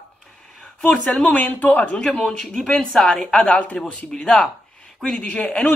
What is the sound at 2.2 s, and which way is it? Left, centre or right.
Speech, centre.